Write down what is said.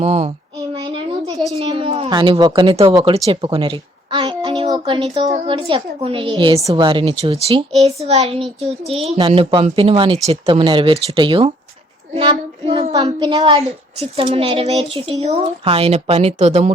ఏమైనాను తెచ్చినేమో అని ఒకనితో ఒకడు చెప్పుకొనిరి. అని ఒకనితో ఒకడు చెప్పుకుని. యేసు వారిని చూచి, యేసు వారిని చూచి, నన్ను పంపిన వాని చిత్తము నెరవేర్చుటయు, నన్ను పంపిన వాడు చిత్తము నెరవేర్చుటయు, ఆయన పని.